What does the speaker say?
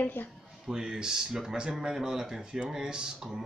Pues lo que más me ha llamado la atención es cómo